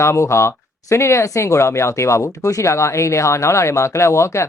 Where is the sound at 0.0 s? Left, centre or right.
Left.